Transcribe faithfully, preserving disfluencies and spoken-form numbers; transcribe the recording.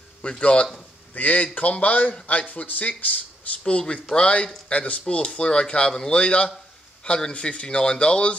We've got the Aird combo, eight foot six, spooled with braid and a spool of fluorocarbon leader, hundred and fifty-nine dollars.